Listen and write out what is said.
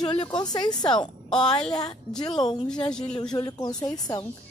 Júlio Conceição. Olha de longe a Júlio Conceição.